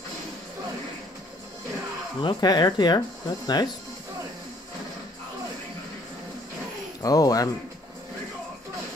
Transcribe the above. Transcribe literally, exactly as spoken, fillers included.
Okay, air to air. That's nice. Oh, I'm...